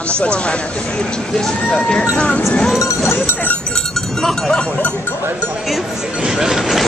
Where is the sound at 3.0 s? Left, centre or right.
Centre.